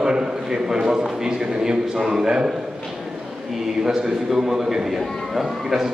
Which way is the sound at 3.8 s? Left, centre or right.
Centre.